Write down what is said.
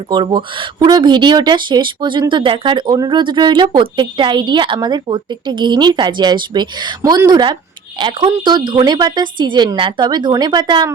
করব। পুরো ভিডিওটা শেষ পর্যন্ত দেখার অনুরোধ রইল। প্রত্যেকটা আইডিয়া আমাদের প্রত্যেকটা গৃহিণীর কাজে আসবে। বন্ধুরা, এখন তো ধনেপাতার সিজন না, তবে ধনেপাতা আমরা